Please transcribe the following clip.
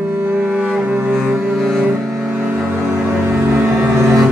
(no speech)